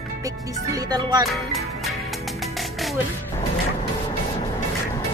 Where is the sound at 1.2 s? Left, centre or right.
Centre.